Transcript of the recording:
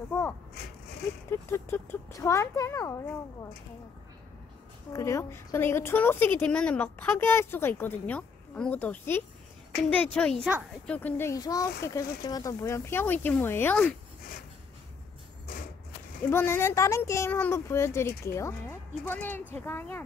그리고 저한테는 어려운 것 같아요. 그래요? 근데 이거 초록색이 되면은 막 파괴할 수가 있거든요. 아무것도 없이. 근데 이상하게 계속 제가 다 모양 피하고 있지 뭐예요? 이번에는 다른 게임 한번 보여드릴게요. 네. 이번엔 제가 하냐?